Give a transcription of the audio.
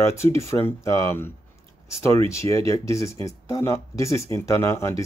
There are two different storage here. This is internal and this